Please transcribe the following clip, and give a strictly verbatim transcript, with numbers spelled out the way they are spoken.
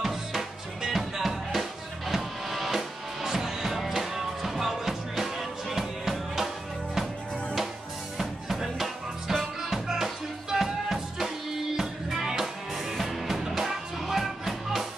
To midnight, slam down to poetry and gin. And now I'm stumbling back to Third Street, back to where it all.